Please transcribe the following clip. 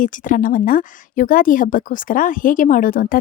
ಚಿತ್ರಾನ್ನವನ್ನು ಯುಗಾದಿ ಹಬ್ಬಕ್ಕೋಸ್ಕರ ಹೇಗೆ ಮಾಡೋದು ಅಂತ.